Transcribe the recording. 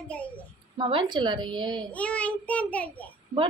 Mobile चला रही है।